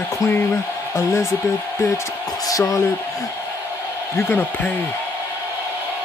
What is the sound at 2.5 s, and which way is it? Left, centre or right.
Speech, left.